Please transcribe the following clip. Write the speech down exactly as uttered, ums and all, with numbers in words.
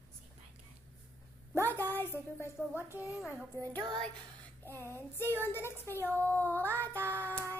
Say bye, guys. Bye, guys. Thank you guys for watching. I hope you enjoy. And see you in the next video. Bye, guys.